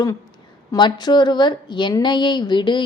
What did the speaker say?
மற்றொருவர் எண்ணெயை விடு.